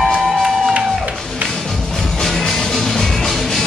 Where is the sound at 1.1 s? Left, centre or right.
Centre.